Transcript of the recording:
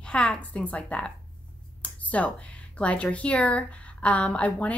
Hacks, things like that. So glad you're here. I wanted